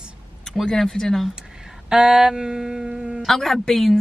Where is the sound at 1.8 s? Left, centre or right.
Right.